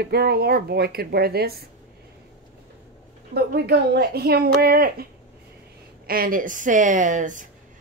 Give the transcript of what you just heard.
A girl or a boy could wear this. But we're going to let him wear it. And it says,